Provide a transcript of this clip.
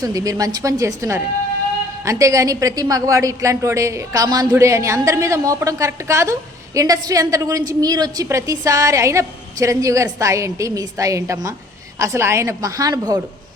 మీరు మంచి పని చేస్తున్నారు. అంతేగాని ప్రతి మగవాడు ఇట్లాంటి వాడే, కామాంధుడే అని అందరి మీద మోపడం కరెక్ట్ కాదు. ఇండస్ట్రీ అంతటి గురించి మీరు వచ్చి ప్రతిసారి అయినా చిరంజీవి గారి స్థాయి ఏంటి, మీ స్థాయి ఏంటమ్మా? అసలు ఆయన మహానుభావుడు.